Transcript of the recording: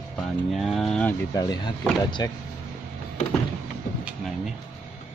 Depannya kita lihat, kita cek. Nah, ini.